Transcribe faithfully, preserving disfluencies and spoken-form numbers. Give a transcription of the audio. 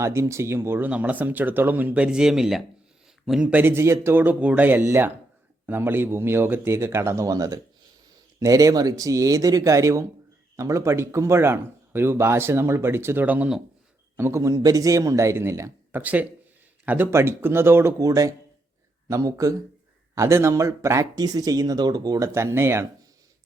ആദ്യം ചെയ്യുമ്പോഴും നമ്മളെ സംബന്ധിച്ചിടത്തോളം മുൻപരിചയമില്ല. മുൻപരിചയത്തോടു കൂടെയല്ല നമ്മൾ ഈ ഭൂമിലോകത്തേക്ക് കടന്നു വന്നത്. നേരെ മറിച്ച് ഏതൊരു കാര്യവും നമ്മൾ പഠിക്കുമ്പോഴാണ്. ഒരു ഭാഷ നമ്മൾ പഠിച്ചു തുടങ്ങുന്നു, നമുക്ക് മുൻപരിചയമുണ്ടായിരുന്നില്ല. പക്ഷേ അത് പഠിക്കുന്നതോടുകൂടെ നമുക്ക് അത് നമ്മൾ പ്രാക്ടീസ് ചെയ്യുന്നതോടുകൂടെ തന്നെയാണ്.